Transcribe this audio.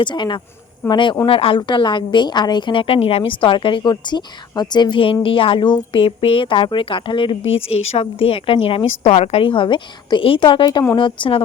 চায় না, মানে ওনার আলুটা লাগবেই। আর এখানে একটা নিরামিষ তরকারি করছি, হচ্ছে ভেন্ডি, আলু, পেঁপে, তারপরে কাঁঠালের বীজ, এইসব দিয়ে একটা নিরামিষ তরকারি হবে। তো এই তরকারিটা মনে হচ্ছে না।